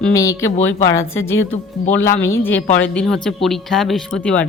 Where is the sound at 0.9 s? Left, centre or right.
Left.